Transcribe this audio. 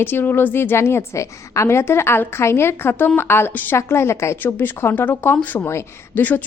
Meteorology জানিয়েছে, আমিরাতের আল খাইনের খাতম আল শাকলা এলাকায় 24 ঘন্টারও কম সময়ে 200।